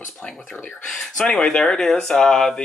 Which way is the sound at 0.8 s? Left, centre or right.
Centre.